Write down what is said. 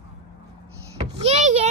Yeah.